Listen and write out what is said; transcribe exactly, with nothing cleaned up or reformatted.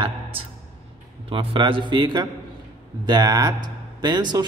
Então a frase fica: "That pencil.